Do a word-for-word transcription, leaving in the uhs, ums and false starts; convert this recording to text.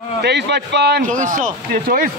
तेईस पचपन, चौबीस सौ, चौबीस।